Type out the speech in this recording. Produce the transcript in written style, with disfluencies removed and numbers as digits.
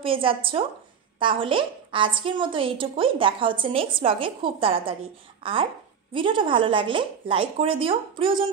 পেয়ে যাচ্ছ। তাহলে আজকের মতো এইটুকুই, দেখা হচ্ছে নেক্সট ব্লগে খুব তাড়াতাড়ি। আর ভিডিওটা ভালো লাগলে লাইক করে দিও, প্রিয়জন।